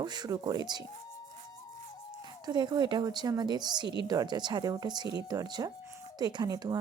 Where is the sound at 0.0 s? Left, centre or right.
Centre.